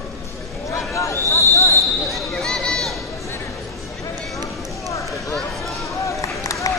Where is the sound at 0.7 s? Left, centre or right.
Left.